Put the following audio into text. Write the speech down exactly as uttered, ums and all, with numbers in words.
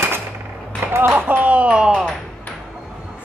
Oh!